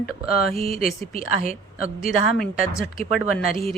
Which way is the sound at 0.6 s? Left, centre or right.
Left.